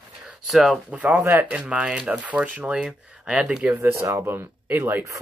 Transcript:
So, with all that in mind, unfortunately, I had to give this album a light